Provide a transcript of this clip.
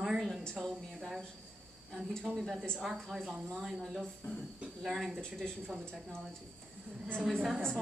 Ireland told me about, and he told me about this archive online. I love learning the tradition from the technology. So we found this.